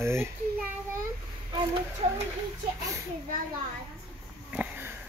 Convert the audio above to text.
لازم وتسوي هيك اكل.